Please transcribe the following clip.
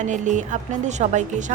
চ্যানেলে আপনাদের সবাইকে।